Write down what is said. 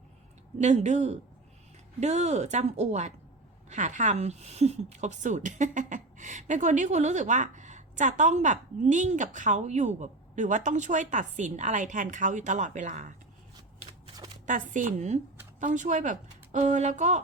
หนึ่งดื้อ ดื้อจำอวด หาทำ ครบสูตร เป็นคนที่คุณรู้สึกว่าจะต้องแบบนิ่งกับเขาอยู่แบบ หรือว่าต้องช่วยตัดสินอะไรแทนเขาอยู่ตลอดเวลา ตัดสินต้องช่วยแบบ เออ แล้วก็